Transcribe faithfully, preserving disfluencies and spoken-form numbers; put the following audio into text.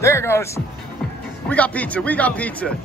There it goes. We got pizza, we got pizza.